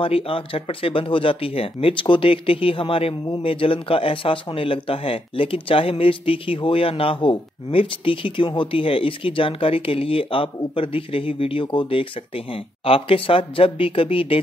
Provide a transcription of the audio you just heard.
हमारी आंख झटपट से बंद हो जाती है। मिर्च को देखते ही हमारे मुंह में जलन का एहसास होने लगता है, लेकिन चाहे मिर्च तीखी हो या ना हो, मिर्च तीखी क्यों होती है इसकी जानकारी के लिए आप ऊपर दिख रही वीडियो को देख सकते हैं। आपके साथ जब भी कभी।